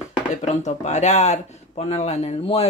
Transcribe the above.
De pronto parar, ponerla en el mueble.